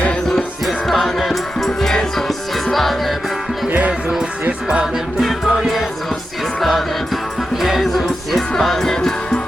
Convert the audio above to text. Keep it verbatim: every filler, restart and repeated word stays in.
Jezus jest Panem, Jezus jest Panem, Jezus jest Panem, tylko Jezus jest Panem, Jezus jest Panem.